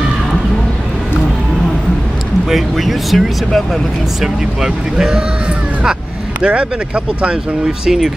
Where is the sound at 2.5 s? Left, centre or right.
Centre.